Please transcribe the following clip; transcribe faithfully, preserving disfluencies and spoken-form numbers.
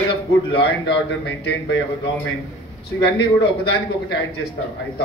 Of good law and order maintained by our government. So ఇవన్నీ కూడా ఒకదానికి ఒకటి యాడ్ చేస్తారు. ఐదు.